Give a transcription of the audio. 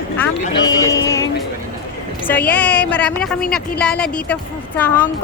Amping. So yay! Marami na kaming nakilala dito sa Hong